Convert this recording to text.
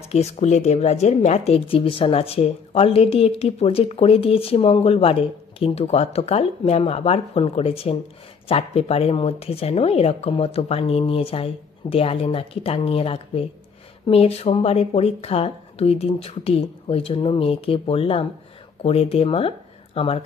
আজকে স্কুলে দেবরাজের math exhibition আছে। অলরেডি একটি প্রজেক্ট করে দিয়েছি মঙ্গলবারে, কিন্তু গতকাল ম্যাম আবার ফোন করেছেন, চার্ট পেপারের মধ্যে যেন এরকম মতো বানিয়ে নিয়ে যায়, দেয়ালে নাকি টাঙিয়ে রাখবে। মেয়ের সোমবারে পরীক্ষা, 2 দিন ছুটি, ওই জন্য মেয়েকে বললাম করে দে মা, আমার।